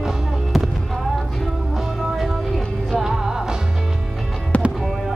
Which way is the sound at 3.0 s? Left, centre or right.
Centre.